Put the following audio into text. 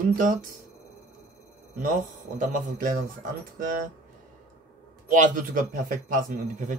100 noch und dann machen wir gleich noch das andere. Oh, es wird sogar perfekt passen und die perfekte.